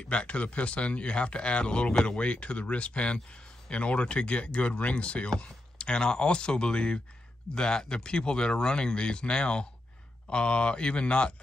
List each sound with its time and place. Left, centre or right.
0.1 s speech: left